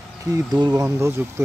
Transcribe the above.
কি দুর্গন্ধযুক্ত।